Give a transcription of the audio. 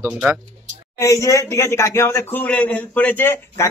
তোমরা। এই যে ঠিক আছে, কাকিমা আমাদের খুব হেল্প করেছে।